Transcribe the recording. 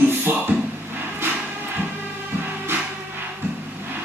Fuck.